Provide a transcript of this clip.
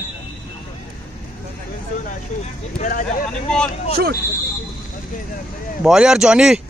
Ball यार Johnny.